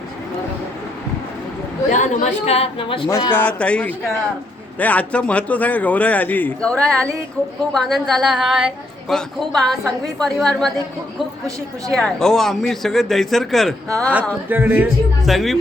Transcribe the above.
या, नमस्कार, नमस्कार. नमस्कार ताई. नमस्कार. ताई, आजचं महत्व सांगा, गौराई आली. गौराई आली, खूप खूप आनंद झाला आहे. खूप खूप संघवी परिवारमध्ये खूप खूप खुशी खुशी आहे. हो, आम्ही सगळे दहिसरकर आज तुमच्याकडे संघवी.